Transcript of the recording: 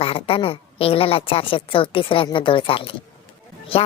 भारतानं इंग्लंडला 434 रन्सनं धूळ चारली. या.